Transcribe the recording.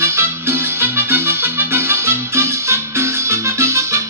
(no speech)